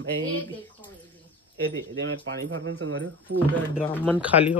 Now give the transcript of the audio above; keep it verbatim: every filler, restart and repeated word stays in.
ये देखो, ये दे, ये दे मैं पानी भरन संगवारी हो, पूरा ड्रम मन खाली हो।